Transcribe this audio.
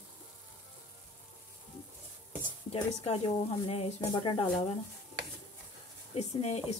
जब इसका जो हमने इसमें बटर डाला हुआ है ना, इसने इस।